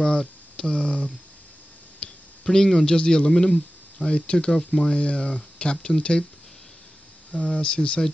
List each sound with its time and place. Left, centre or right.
0.0 s speech: left
2.0 s a sound: centre
3.0 s speech: left
7.3 s speech: left